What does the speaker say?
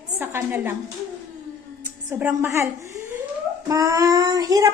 Saka na lang. Sobrang mahal. Mahirap.